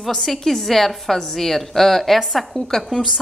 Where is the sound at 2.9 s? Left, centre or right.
Centre.